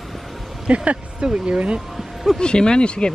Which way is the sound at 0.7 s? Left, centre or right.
Right.